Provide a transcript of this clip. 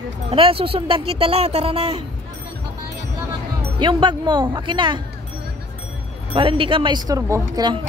Tara, susundan kita la. Tara na. Yung bag mo, akin na. Para hindi ka maisturbo. Akin na.